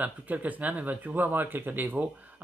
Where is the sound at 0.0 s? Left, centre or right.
Right.